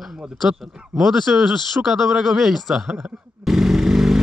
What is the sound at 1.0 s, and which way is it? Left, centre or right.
A man's voice, centre.